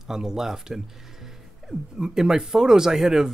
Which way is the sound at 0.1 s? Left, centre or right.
Centre.